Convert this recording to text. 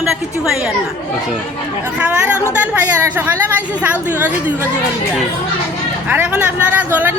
আমরা কিছু পাই আর না। খাবার অনুদান পাই আর সকালে পাইছি চাউল 2 কেজি 2 কেজি করে। আর এখন আপনারা জলানি।